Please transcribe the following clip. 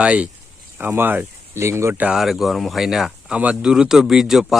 ভাই, আমার লিঙ্গটা আর গরম হয় না, আমার দ্রুত বীর্য।